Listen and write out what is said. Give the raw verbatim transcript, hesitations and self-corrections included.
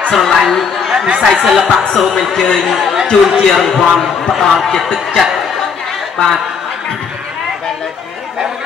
ស្រឡាញ់វិស័យសិល្បៈសូមអញ្ជើញជូនជារង្វាន់ផ្ដល់ជាទឹកចិត្តបាទ។